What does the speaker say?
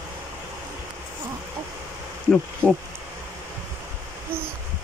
No, oh.